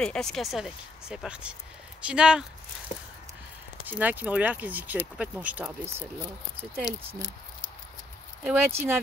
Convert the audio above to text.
Allez, elle se casse avec. C'est parti. Tina! Tina qui me regarde, qui se dit qu'elle est complètement starbée celle-là. C'est elle, Tina. Et ouais, Tina.